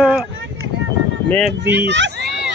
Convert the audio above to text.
Myagdi.